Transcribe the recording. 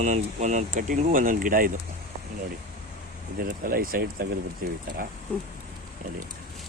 ಒಂದೊಂದು ಕಟಿಂಗು ಒಂದೊಂದು ಗಿಡ ಇದು ನೋಡಿ. ಇದಿರುತ್ತಲ್ಲ, ಈ ಸೈಡ್ ತೆಗೆದು ಬಿಡ್ತೀವಿ ಈ ಥರ ನೋಡಿ.